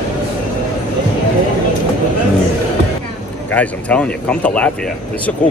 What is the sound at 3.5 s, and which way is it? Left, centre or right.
Speech, centre.